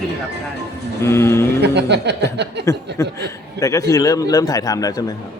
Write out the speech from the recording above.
ขึ้นครับใช่ อืม แต่ก็คือเริ่มถ่ายทำแล้วใช่ไหมครับ